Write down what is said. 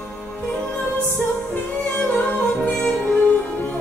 Pilu sepilu-pilunya.